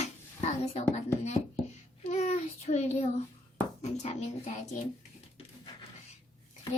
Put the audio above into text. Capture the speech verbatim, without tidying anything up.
방에서 갔네. 아, 졸려. 난 잠이나 자야지.